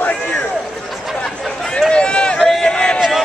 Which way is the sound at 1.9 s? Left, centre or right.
Centre.